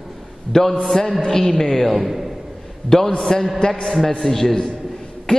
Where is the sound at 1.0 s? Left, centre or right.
Left.